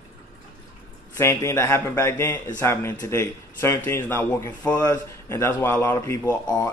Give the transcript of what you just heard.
Same thing that happened back then is happening today. Certain things not working for us, and that's why a lot of people are